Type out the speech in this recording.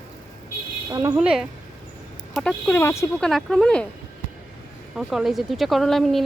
তা না হলে হঠাৎ করে মাছি পোকার আক্রমণে আমার করলা, এই যে দুইটা করলা আমি নিয়ে।